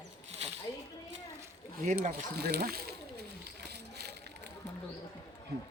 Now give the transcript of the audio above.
येईल ना आता, समजेल ना?